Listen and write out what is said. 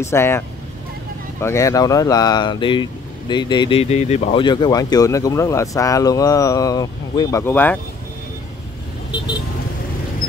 Xe. Và nghe đâu nói là đi bộ vô cái quảng trường nó cũng rất là xa luôn á quý bà cô bác.